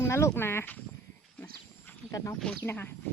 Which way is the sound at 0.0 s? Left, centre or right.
Left.